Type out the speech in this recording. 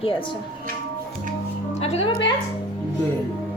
কি আছে? আর দেবো পেঁয়াজ?